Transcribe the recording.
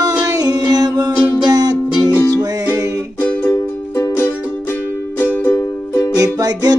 I ever back this way? If I get